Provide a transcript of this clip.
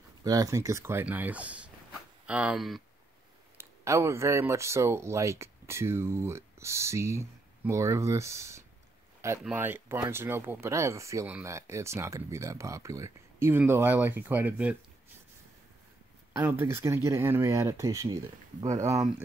But I think it's quite nice. I would very much so like to see more of this at my Barnes & Noble, but I have a feeling that it's not going to be that popular. Even though I like it quite a bit, I don't think it's going to get an anime adaptation either. But